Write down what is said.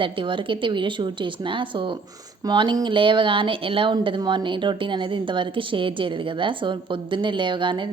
30 వరకు అయితే video shoot చేసిన. సో మార్నింగ్ లేవగానే ఎలా ఉంటుంది మార్నింగ్ రొటీన్ అనేది ఇంతవరకు షేర్ చేయలేదు కదా. సో పొద్దున్నే లేవగానే.